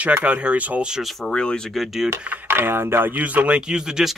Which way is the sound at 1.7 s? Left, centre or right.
Centre.